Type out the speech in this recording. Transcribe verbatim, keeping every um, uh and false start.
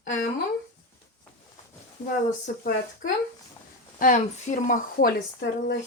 М. Велосипедки. М. Фірма Hollister.